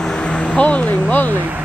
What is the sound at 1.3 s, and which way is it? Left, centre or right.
Speech, right.